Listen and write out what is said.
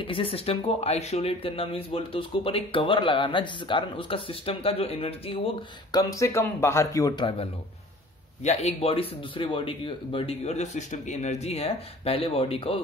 किसी सिस्टम को आइसोलेट करना मीन्स बोले तो उसके ऊपर एक कवर लगाना, जिस कारण उसका सिस्टम का जो एनर्जी है वो कम से कम बाहर की ओर ट्रैवल हो, या एक बॉडी से दूसरे बॉडी की ओर जो सिस्टम की एनर्जी है पहले बॉडी को।